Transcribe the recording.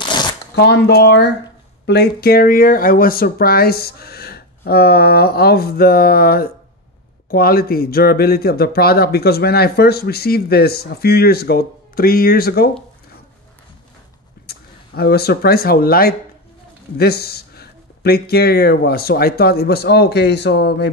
Condor plate carrier. I was surprised of the quality, durability of the product, because when I first received this a few years ago, 3 years ago, I was surprised how light this plate carrier was. So I thought it was, oh, okay, so maybe